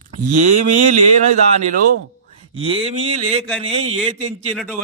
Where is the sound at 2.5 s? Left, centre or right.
Centre.